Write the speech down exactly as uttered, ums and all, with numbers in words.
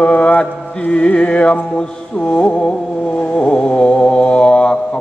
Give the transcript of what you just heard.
Adi musuh.